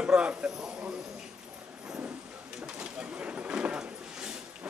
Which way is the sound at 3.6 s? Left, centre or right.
Centre.